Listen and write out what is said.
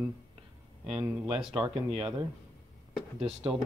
and less dark in the other. Distilled